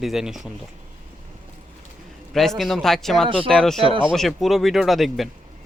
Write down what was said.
ডিজাইনই সুন্দর। প্রাইস কিন্তু থাকছে মাত্র 1300। অবশ্যই পুরো ভিডিওটা দেখবেন।